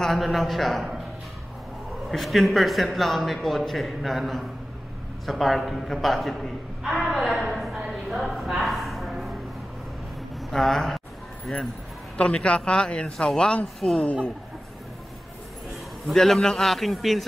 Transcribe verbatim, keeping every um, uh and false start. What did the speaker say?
Ano lang siya, fifteen percent lang ang may kotse na ano, sa parking capacity. Ah, wala naman sa ano dito? Bus? Ah, yan. Ito kami kakain sa Wang Fu. Hindi alam ng aking pinsan.